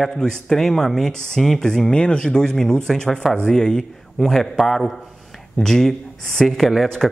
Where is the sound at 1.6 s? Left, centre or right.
Centre.